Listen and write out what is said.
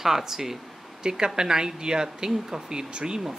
আছে, take up an idea, think of it, dream of.